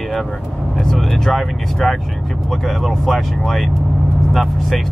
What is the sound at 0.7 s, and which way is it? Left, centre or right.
Speech, centre.